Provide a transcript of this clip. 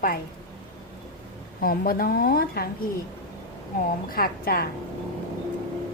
ไป หอมบ่น้อทางพี่ หอมคักจ้า